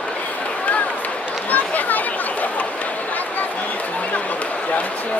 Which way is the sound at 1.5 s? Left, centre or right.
Left.